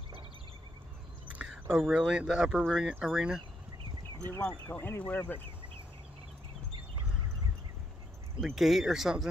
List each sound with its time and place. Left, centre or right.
1.4 s speech: centre
4.3 s speech: left
8.4 s speech: centre